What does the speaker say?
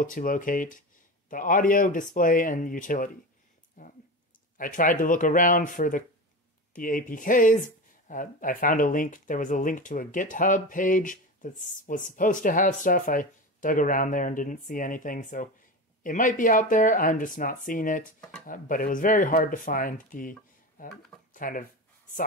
To locate the audio, display, and utility. I tried to look around for the APKs. I found a link. There was a link to a GitHub page that was supposed to have stuff. I dug around there and didn't see anything, so it might be out there. I'm just not seeing it. But it was very hard to find the kind of